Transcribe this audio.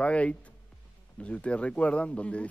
Gate, no sé si ustedes recuerdan, donde